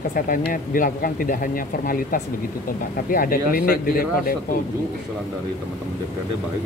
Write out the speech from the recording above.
Kesehatannya dilakukan tidak hanya formalitas begitu Pak, tapi ada klinik di depo-depo. Setuju usulan dari teman-teman DPRD baik.